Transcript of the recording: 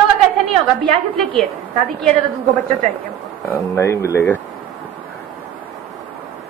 होगा, कैसे नहीं होगा? ब्याह किस लिए किए थे? शादी किए थे तो दूगो बच्चा चाहिए हमको। नहीं मिलेगा।